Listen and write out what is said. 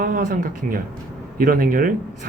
사화삼각 행렬, 이런 행렬을